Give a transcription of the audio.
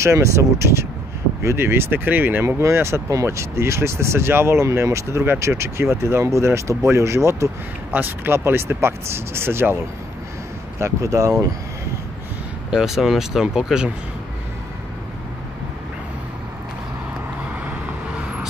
Šeme sa Vučićem. Ljudi, vi ste krivi, ne mogu vam ja sad pomoći. Išli ste sa đavolom, ne možete drugačije očekivati da vam bude nešto bolje u životu, a sklapali ste pakt sa đavolom. Tako da, ono, evo samo nešto vam pokažem.